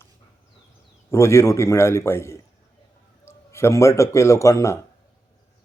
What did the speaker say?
रोजीरोटी मिळाली पाहिजे. 100% लोकांना.